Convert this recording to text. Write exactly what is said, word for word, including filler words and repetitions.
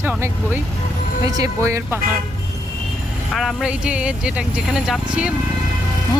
অনেক বই, এই যে বইয়ের পাহাড়। আর আমরা এই যে যেটা যেখানে যাচ্ছি।